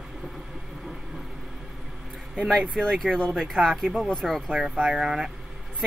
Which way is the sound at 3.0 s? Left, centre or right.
Centre.